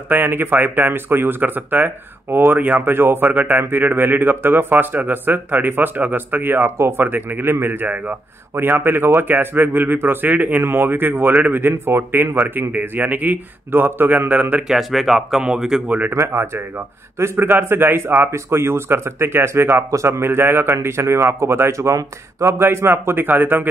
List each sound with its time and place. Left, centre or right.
0.1 s speech: right
14.7 s speech: centre
16.1 s a man's voice: right